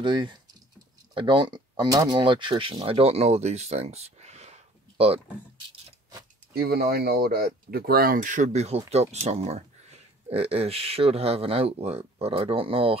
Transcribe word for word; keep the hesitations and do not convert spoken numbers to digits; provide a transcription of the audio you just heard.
I don't, I'm not an electrician. I don't know these things. But even I know that the ground should be hooked up somewhere. It, it should have an outlet, but I don't know.